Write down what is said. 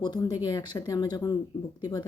প্রথম থেকে একসাথে আমরা যখন ভক্তিপথে।